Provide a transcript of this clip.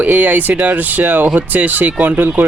এই আইসিটার হচ্ছে সেই কন্ট্রোল।